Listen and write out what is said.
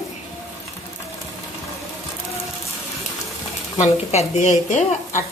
మనకి పెద్ద అయితే.